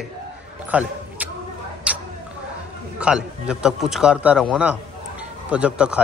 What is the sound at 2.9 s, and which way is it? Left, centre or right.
A man's voice, centre.